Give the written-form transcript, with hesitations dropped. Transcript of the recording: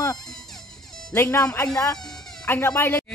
Linh 5 anh đã bay lên.